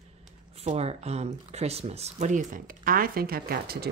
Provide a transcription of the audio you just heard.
for Christmas. What do you think? I think I've got to do